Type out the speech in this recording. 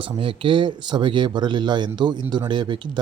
ಸಮಯಕ್ಕೆ ಸಭೆಗೆ ಬರಲಿಲ್ಲ ಎಂದು ಇಂದು ನಡೆಯಬೇಕಿದ್ದ.